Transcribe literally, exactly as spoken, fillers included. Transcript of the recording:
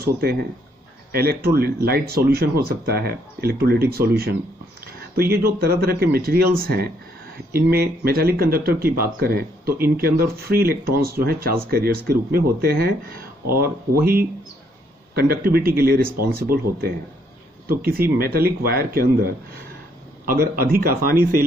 होते हैं, electrolyte solution हो सकता है, इलेक्ट्रोलाइटिक सॉल्यूशन। तो ये जो तरह तरह के मटेरियल्स हैं, इनमें मेटालिक कंडक्टर की बात करें तो इनके अंदर फ्री इलेक्ट्रॉन्स जो हैं चार्ज कैरियर्स के रूप में होते हैं और वही कंडक्टिविटी के लिए रिस्पॉन्सिबल होते हैं। तो किसी मेटालिक वायर के अंदर अगर अधिक आसानी से।